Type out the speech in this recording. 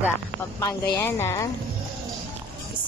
Pampanga yan, ah.